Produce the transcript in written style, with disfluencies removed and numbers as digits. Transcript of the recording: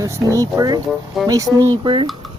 Sniper? May sniper?